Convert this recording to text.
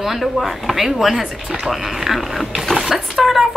Wonder why. Maybe one has a coupon on it. I don't know. Let's start off.